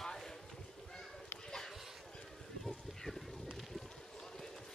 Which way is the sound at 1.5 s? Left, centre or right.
Centre.